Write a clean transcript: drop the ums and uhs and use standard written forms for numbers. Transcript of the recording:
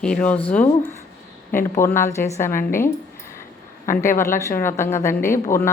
ఈరోజు నేను పూర్ణాలు చేశానండి. అంటే వరలక్ష్మి వ్రతం కదండి, పూర్ణాలు.